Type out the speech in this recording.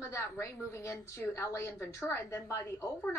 Of that rain moving into LA and Ventura, and then by the overnight.